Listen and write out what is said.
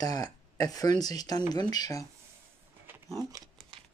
Da erfüllen sich dann Wünsche. Ja?